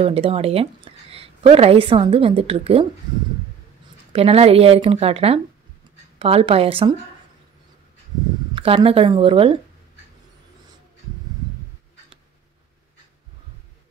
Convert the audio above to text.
வேண்டியதான் வடையை. இப்போது ரைஸும் வந்து வெந்துட்டுருக்கு. இப்போ என்னெல்லாம் ரெடி ஆயிருக்குன்னு காட்டுறேன். பால் பாயாசம், கருணக்கிழங்கு வறுவல்,